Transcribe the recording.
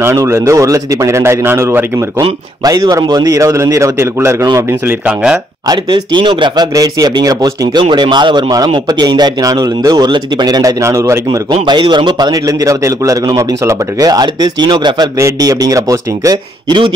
400ல இருந்து 1,12,400 வரைக்கும் இருக்கும். வயது வரம்பு வந்து 20ல இருந்து 27க்குள்ள இருக்கணும் அப்படின்னு சொல்லியிருக்காங்க. அடுத்து stenographer great C அப்படிங்கிற போஸ்டிங்க்கு உங்களுடைய மாத வருமானம் 35,400ல இருந்து 1,12,400 வரைக்கும் இருக்கும். வயது வரம்பு 18ல இருந்து 27க்குள்ள இருக்கணும் அப்படின்னு சொல்லப்பட்டிருக்கு. அடுத்து stenographer great D அப்படிங்கிற போஸ்டிங்க்கு